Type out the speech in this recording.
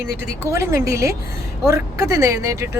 എഴുന്നേറ്റത് ഈ കോലം കണ്ടില്ലേ? ഉറക്കത്തിൽ നിന്ന് എഴുന്നേറ്റിട്ട്.